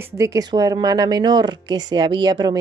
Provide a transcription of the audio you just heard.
De que su hermana menor, que se había prometido.